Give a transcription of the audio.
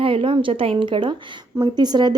राहिलो आमच्या ताईंकडं. मग तिसऱ्या.